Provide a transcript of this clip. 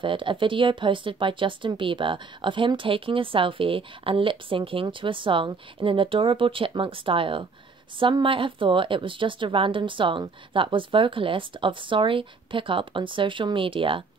A video posted by Justin Bieber of him taking a selfie and lip-syncing to a song in an adorable chipmunk style. Some might have thought it was just a random song that was vocalist of Sorry pick up on social media.